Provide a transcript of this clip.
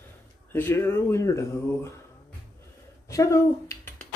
'Cause you're a weirdo. Shadow.